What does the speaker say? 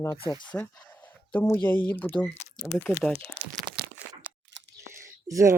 На це все. Тому я її буду викидати. Зараз.